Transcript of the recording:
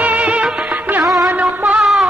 ഞാനുമാ.